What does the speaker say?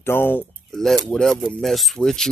Don't let whatever mess with you.